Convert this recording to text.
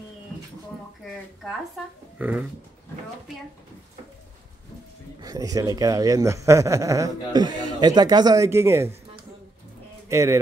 Como que casa propia. Y se le queda viendo. ¿Esta casa de quién es?